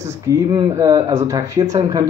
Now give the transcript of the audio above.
Es geben, also Tag 14 könnte